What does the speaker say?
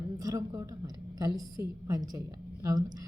అందరం కూడా మరి కలిసి పనిచేయాలి. అవునా?